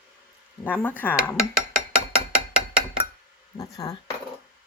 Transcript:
น้ำมะขาม นะคะ